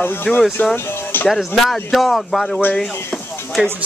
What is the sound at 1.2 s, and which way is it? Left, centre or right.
Speech, centre.